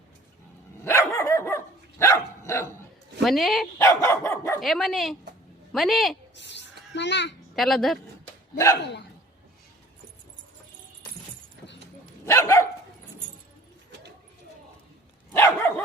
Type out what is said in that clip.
मने, ए मने, मने. म्हणा. त्याला धर. धर त्याला.